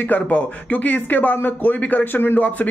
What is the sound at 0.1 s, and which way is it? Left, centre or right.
A man's voice, left.